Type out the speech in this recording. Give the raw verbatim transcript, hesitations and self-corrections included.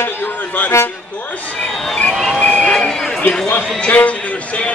That you are invited to, of course. You can watch them changing their sand.